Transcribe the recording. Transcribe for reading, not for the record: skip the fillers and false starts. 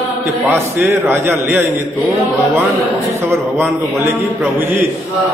के पास से राजा ले आएंगे तो भगवान अशोक भगवान को बोले कि प्रभु जी,